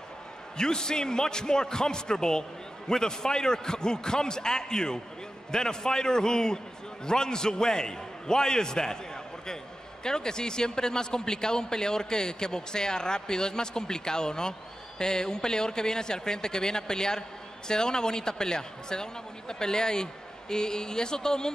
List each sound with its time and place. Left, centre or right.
0.6 s a man's voice: left